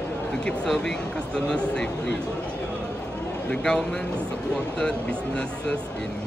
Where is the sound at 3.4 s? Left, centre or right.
Centre.